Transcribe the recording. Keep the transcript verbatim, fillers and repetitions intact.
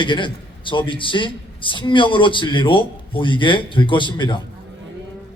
저 빛이 생명으로 진리로 보이게 될 것입니다.